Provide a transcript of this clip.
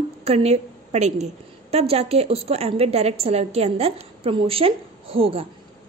करने पड़ेंगे, तब जाके उसको Amway direct seller के अंदर प्रमोशन होगा।